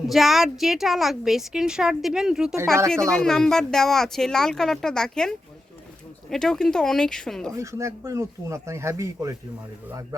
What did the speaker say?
যার যেটা লাগবে স্ক্রিনশট দিবেন, দ্রুত পাঠিয়ে দিবেন, নাম্বার দেওয়া আছে। লাল কালারটা দেখেন, এটাও কিন্তু অনেক সুন্দর। অনেক সুন্দর, একবারে নতুন, আপনার হেভি কোয়ালিটির মাল এগুলো। একবার।